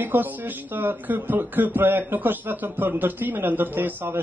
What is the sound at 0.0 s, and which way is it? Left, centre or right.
Speech, right.